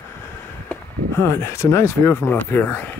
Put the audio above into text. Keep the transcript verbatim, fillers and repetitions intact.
But it's a nice view from up here.